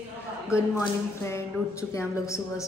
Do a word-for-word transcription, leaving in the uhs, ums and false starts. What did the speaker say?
Good morning friend, उठ चुके हैं हम लोग सुबह।